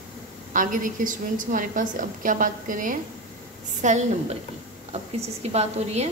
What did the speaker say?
आगे देखिए स्टूडेंट्स, हमारे पास अब क्या बात करें सेल नंबर की। अब किस चीज़ की बात हो रही है?